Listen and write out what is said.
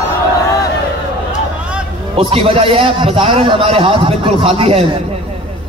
उसकी वजह यह है, बज़ाहिरन हमारे हाथ बिल्कुल खाली हैं।